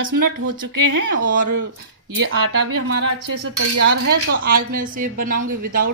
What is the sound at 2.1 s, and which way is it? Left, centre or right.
Speech, right.